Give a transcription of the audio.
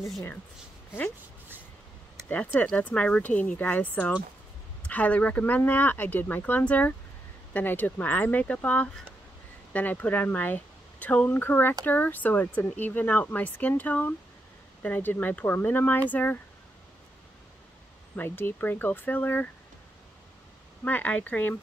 Your hands. Okay, that's it. That's my routine, you guys. So highly recommend that. I did my cleanser, then I took my eye makeup off, then I put on my tone corrector so it's an even out my skin tone. Then I did my pore minimizer, my deep wrinkle filler, my eye cream.